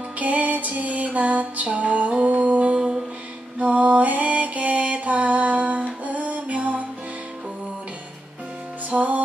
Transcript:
지나쳐 너에게 닿으면 우린.